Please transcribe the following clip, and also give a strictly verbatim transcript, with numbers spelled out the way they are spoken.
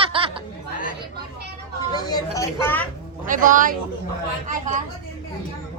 ไอ้บอย ไอ้คะ